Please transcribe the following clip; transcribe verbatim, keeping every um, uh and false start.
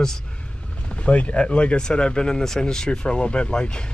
Like, like I said, I've been in this industry for a little bit. Like,